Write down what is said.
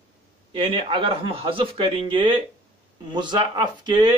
यानी अगर हम हज़फ करेंगे मुज़ाअफ के।